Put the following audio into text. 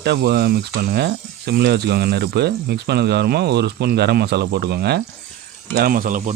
Mix பண்ணுங்கள். சிம்லேயே வச்சுக்கோங்க நெருப்பு. மிக்ஸ் பண்ணதுக்கப்புறமா ஒரு ஸ்பூன் கரம் மசாலா போட்டுக்கோங்க. கரம் மசாலா போட்டு.